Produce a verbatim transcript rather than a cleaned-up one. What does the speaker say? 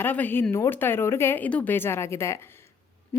ಧಾರಾವಾಹಿ ನೋಡ್ತಾ ಇರೋರಿಗೆ ಇದು ಬೇಜಾರಾಗಿದೆ.